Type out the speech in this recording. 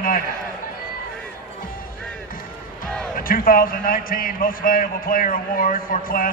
United. The 2019 Most Valuable Player Award for Class